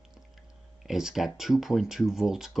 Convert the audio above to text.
It's got 2.2 volts